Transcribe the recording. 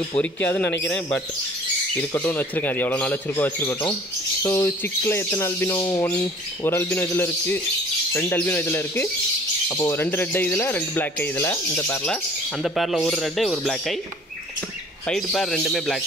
பொறிக்காதுன்னு நினைக்கிறேன், பட் இருக்கட்டும்னு வச்சுருக்கேன். அது எவ்வளோ நாள் வச்சுருக்கோ வச்சுருக்கட்டும். ஸோ சிக்கில் எத்தனை அல்பினோ? ஒரு அல்பினோ இதில் இருக்குது, ரெண்டு அல்பினோ இதில் இருக்குது. அப்போது ரெண்டு ரெட்டை இதில், ரெண்டு பிளாக் ஐ இதில். இந்த பேரில், அந்த பேரில் ஒரு ரெட்டை ஒரு பிளாக் ஐ. பைடு பேர் ரெண்டுமே பிளாக்.